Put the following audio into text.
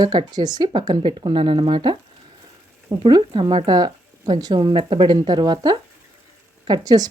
Cut చేసి పక్కన పెట్టుకున్నాను అనమాట. ఇప్పుడు టమాటా కొంచెం మెత్తబడిన తర్వాత కట్ చేసి